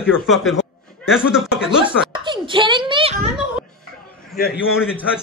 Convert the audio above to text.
You're a fucking whore. That's what the fuck it looks like. Are you fucking kidding me? I'm a whore. Yeah, you won't even touch.